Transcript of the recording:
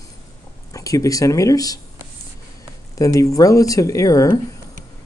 Cubic centimeters. Then the relative error